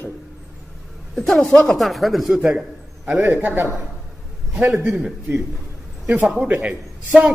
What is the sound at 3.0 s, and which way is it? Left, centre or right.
Speech, right.